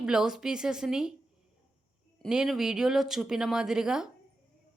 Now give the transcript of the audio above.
Blouse పీసెస్ని నేను వీడియోలో చూపిన మాదిరిగా.